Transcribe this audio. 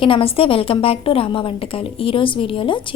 నమస్తే, welcome back to Rama వంటకాలు. ఈరోజు వీడియోలో